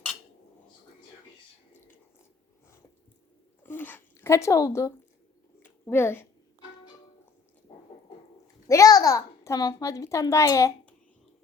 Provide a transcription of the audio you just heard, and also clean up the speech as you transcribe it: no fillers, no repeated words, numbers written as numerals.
Sıkıntı yok, iyisin. Kaç oldu? Bir. Bir oldu. Tamam, hadi bir tane daha ye.